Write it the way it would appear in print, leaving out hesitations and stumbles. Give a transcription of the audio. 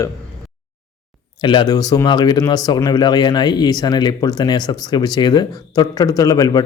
എല്ലാ ദിവസവും മാറിവരുന്ന സ്വർണ്ണവില അറിയാനായി ഈ ചാനൽ ഇപ്പോൾ തന്നെ സബ്സ്ക്രൈബ് ചെയ്ത് തൊട്ടടുത്തുള്ള ബെൽ.